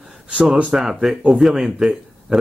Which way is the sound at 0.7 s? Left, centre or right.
Centre.